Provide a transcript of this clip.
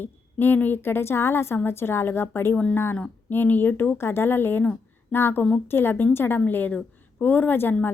నేను ఇక్కడ చాలా సంవత్సరాలుగా పడి ఉన్నాను. నేను ఎటూ కదలలేను. నాకు ముక్తి లభించడం లేదు. పూర్వజన్మలో.